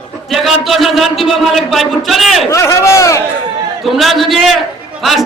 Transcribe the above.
টাকা 10,000 দিব মালিক ভাই, বুঝছো নি? তোমরা যদি 5।